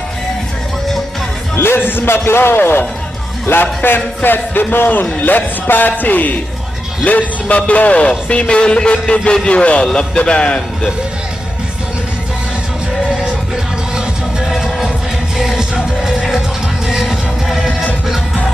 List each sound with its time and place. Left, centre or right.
1.5 s a man's voice: left; by 10.9 s centre
13.9 s music: centre